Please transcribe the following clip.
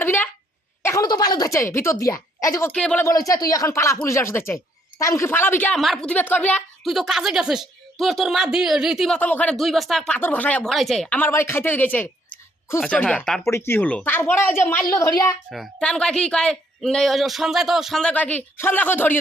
পারবি না? এখনো তো পালা ধরছে ভিতর দিয়া। এই যে কে বলে বলেছে তুই এখন পালা, পুলিশ আসে দিচ্ছে। তাই আমি কি পালাবি কে? মার প্রতিবাদ করবি না? তুই তো কাজে গেছিস, তোর মা রীতিমতো ওখানে 2 বস্তা পাথর ভরাইছে, আমার বাড়ি খাইতে গেছে খুশ করিয়া। আচ্ছা, হ্যাঁ, তারপরে কি হলো? তারপরে ওই যে মারলো ধরিয়া। হ্যাঁ। টান কয় কি, কয় সঞ্জয়, তো সঞ্জয় কয় কি, সঞ্জয় কয় ধরিয়ে।